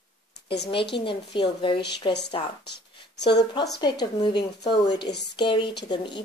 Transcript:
is making them feel very stressed out. So the prospect of moving forward is scary to them.